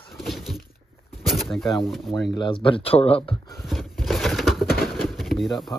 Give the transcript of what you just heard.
I think I'm wearing glass, but it tore up. Beat up.